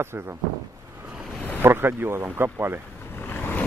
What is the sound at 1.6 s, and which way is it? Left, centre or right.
Speech, right.